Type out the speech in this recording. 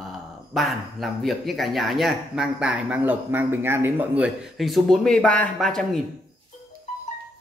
Bàn làm việc như cả nhà nha, mang tài, mang lộc, mang bình an đến mọi người. Hình số 43, 300.000.